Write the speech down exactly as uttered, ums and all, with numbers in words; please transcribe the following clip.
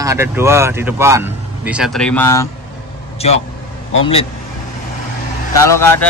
Ada dua di depan, bisa terima jok komplit. Kalau ada.